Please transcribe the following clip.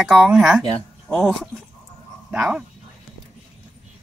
Con hả? Dạ. Ô, đảo.